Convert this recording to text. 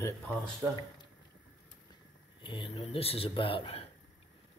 Pasta, and this is about